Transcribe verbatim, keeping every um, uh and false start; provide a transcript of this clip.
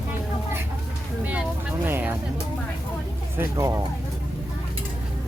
ข้าวแหนม ไส้กรอก